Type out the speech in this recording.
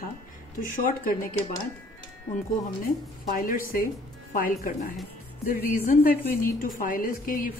तो शॉर्ट करने के बाद उनको हमने फाइलर से फाइल करना है। The reason that we need to file is कि ये